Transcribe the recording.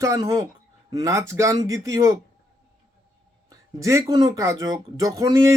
হোক, নাচ গান গীতি হোক, যে কোনো কাজ হোক, যখনই এই